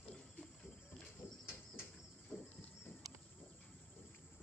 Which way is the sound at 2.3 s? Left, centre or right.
Left.